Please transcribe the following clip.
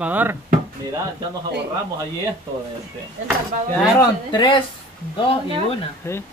Salvador. Mira, ya nos ahorramos allí esto. El Salvador. Quedaron 3, 2 y 1. Sí.